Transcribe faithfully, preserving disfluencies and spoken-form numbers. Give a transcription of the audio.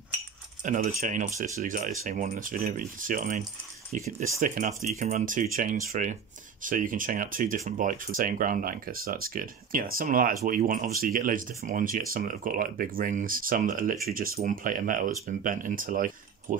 Another chain, obviously this is exactly the same one in this video, but you can see what I mean. You can, it's thick enough that you can run two chains through, so you can chain up two different bikes with the same ground anchor, so that's good. Yeah, something like that is what you want. Obviously you get loads of different ones. You get some that have got like big rings, some that are literally just one plate of metal that's been bent into like